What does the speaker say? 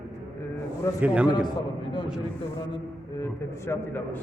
Burası konferans Gel yanına gel. salonuydu. Öncelikle buranın tefrişatıyla başladık.